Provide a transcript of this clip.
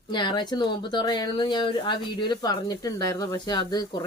ഞായറാഴ്ച നോമ്പ് തുറയാണെന്ന് ഞാൻ ആ വീഡിയോയിൽ പറഞ്ഞിട്ടുണ്ടായിരുന്നു. പക്ഷെ അത് കുറേ